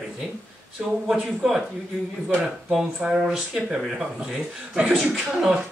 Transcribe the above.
Anything. So what you've got, you've got a bonfire or a skip every now and again, because you cannot.